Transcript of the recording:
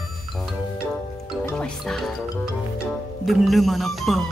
아이고 맛있어. 늠름한 아빠.